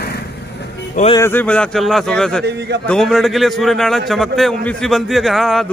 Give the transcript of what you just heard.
ओए ऐसे ही मजाक चल रहा है सुबह से। 2 मिनट के लिए सूर्य नारायण चमकते हैं, उम्मीद सी बनती है कि हाँ।